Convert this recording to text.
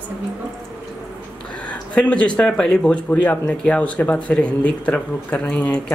सभी को। फिल्म जिस तरह पहले भोजपुरी आपने किया, उसके बाद फिर हिंदी की तरफ रुख कर रही हैं, क्या?